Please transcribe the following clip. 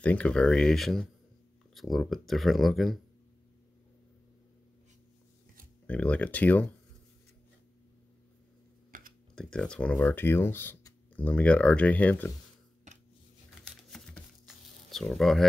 Think a variation. It's a little bit different looking. Maybe like a teal. I think that's one of our teals. And then we got RJ Hampton. So we're about